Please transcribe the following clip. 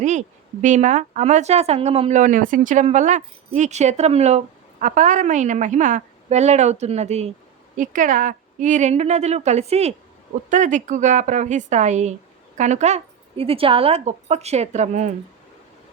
భీమా అమర్జా సంగమంలో నివసించడం వల్ల ఈ క్షేత్రంలో అపారమైన మహిమ వెల్లడవుతున్నది. ఇక్కడ ఈ రెండు నదులు కలిసి ఉత్తర దిక్కుగా ప్రవహిస్తాయి కనుక ఇది చాలా గొప్ప క్షేత్రము.